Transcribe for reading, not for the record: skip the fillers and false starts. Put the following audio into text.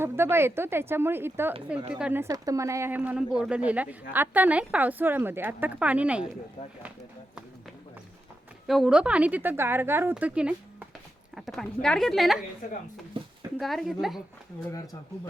धबधबा येतो, त्याच्यामुळे इथं सेल्फी काढण्यास सक्त मनाई आहे म्हणून बोर्ड लिहिलाय. आता नाही, पावसाळ्यामध्ये. आता पाणी नाही आहे. एवढं पाणी तिथं गार गार होतं की नाही. आता पाणी गार घेतलंय ना, गार घेतलंय. एवढं गार चाल खूप.